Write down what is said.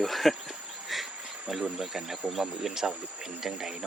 มาลุ้นเบิ่งกันครับผมว่ามื้ออื่นเช้าสิเป็นจั่งใดเนาะ